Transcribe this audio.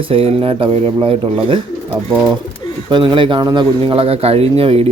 സെയിലിനായിട്ട് available ആയിട്ടുള്ളത്. അപ്പോൾ ഇപ്പോൾ നിങ്ങളീ കാണുന്ന കുഞ്ഞുങ്ങളൊക്കെ കഴിഞ്ഞ വീഡിയോ.